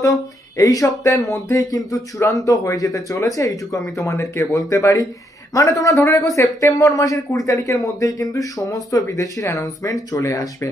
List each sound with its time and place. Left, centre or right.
0.0 s speech: left